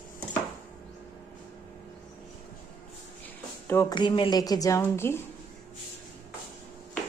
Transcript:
टोकरी में लेके जाऊंगी।